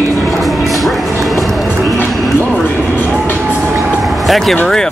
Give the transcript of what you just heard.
Heck yeah, Maria.